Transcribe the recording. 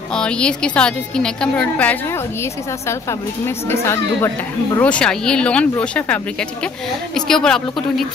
और ये इसके साथ इसकी नेक एम्ब्रॉयडर्ड पैच है और ये इसके साथ सेल्फ फैब्रिक में इसके साथ दुपट्टा है, ब्रोशा, ये लॉन ब्रोशा फैब्रिक है, ठीक है। इसके ऊपर आप लोग को 23